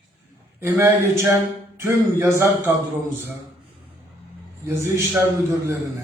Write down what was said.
Emeğe geçen tüm yazar kadromuza, yazı işler müdürlerine,